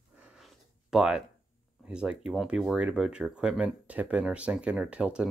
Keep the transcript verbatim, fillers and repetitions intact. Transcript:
But he's like, you won't be worried about your equipment tipping or sinking or tilting.